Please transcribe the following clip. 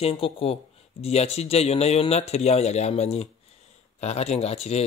Ky'enkoko gye yakiggya yonna yonna teri yali amanyi. Kaakati ng'akireeta.